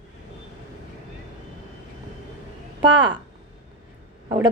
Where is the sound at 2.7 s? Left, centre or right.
Centre.